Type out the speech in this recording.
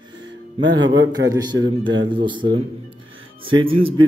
Merhaba kardeşlerim, değerli dostlarım. Sevdiğiniz bir